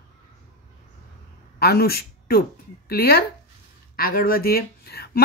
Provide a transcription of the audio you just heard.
અનુષ્ટુપ. Clear? આગળ વધીએ.